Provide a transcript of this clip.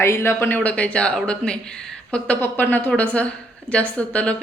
आईला पण एवढं काही चहा आवडत नाही, फक्त पप्पांना थोडंसं जास्त तलप.